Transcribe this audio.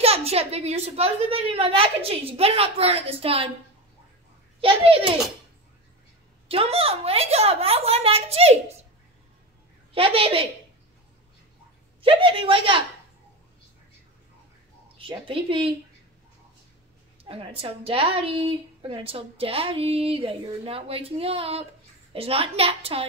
Up, Chef Pee Pee. You're supposed to make me my mac and cheese. You better not burn it this time. Chef Pee Pee. Come on, wake up. I want mac and cheese. Chef Pee Pee. Chef Pee Pee, wake up. Chef Pee Pee. I'm going to tell Daddy. I'm going to tell Daddy that you're not waking up. It's not nap time.